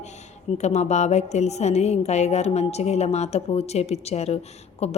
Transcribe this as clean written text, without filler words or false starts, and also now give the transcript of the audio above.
ఇంకా మా బాబాయ్కి తెలుసని ఇంకా అయ్యగారు మంచిగా ఇలా మాతో పూజ చేపించారు. కొబ్బరి.